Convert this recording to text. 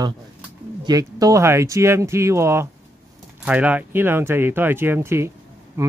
亦都係 GMT 喎，係啦，呢兩隻亦都係 GMT。唔。